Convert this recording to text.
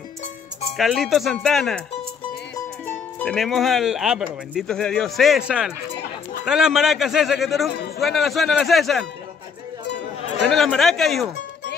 Carlito Santana. Tenemos al... Ah, pero bendito sea Dios, César. Está las maracas, César, que tú eres... Suénala, suénala, César. Suena las maracas, hijo.